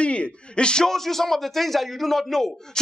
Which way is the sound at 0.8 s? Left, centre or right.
Centre.